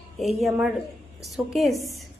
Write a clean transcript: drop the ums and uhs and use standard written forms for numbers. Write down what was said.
এই আমার শোকেস।